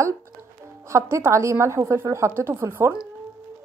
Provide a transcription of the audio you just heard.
حطيت عليه ملح وفلفل وحطيته في الفرن.